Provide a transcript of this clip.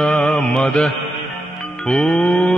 मदः।